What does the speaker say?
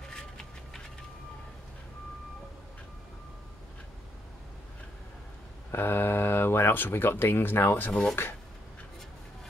Where else have we got dings now? Let's have a look.